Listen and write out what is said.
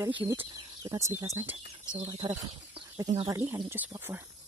Very humid, could not sleep last night. So I thought of waking up early and just walk for.